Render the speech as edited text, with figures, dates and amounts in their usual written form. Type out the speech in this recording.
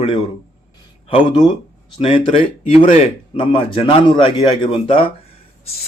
ಅವರು. ಹೌದು ಸ್ನೇಹಿತರೆ, ಇವರೇ ನಮ್ಮ ಜನಾನುರಾಗಿಯಾಗಿರುವಂಥ.